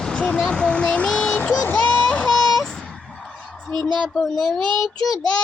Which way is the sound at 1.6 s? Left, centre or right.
Left.